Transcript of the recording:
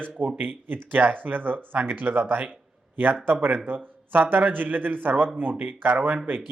कोटी इतके असल्याचं सांगितलं जात आहे. ही आत्तापर्यंत सातारा जिल्ह्यातील सर्वात मोठी कारवायांपैकी.